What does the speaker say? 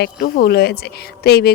একটু ভুল হয়েছে। তো এই।